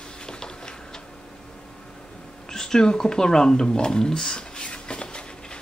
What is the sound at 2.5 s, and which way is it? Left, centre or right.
Speech, left.